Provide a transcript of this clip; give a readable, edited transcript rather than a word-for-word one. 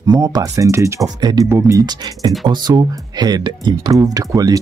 More percentage of edible meat and also had improved quality.